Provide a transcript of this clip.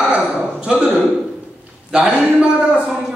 나아가서 저들은 날마다 성경.